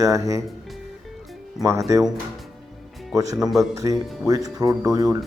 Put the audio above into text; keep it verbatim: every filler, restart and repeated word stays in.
आहे Mahadev. Question number three which fruit do you.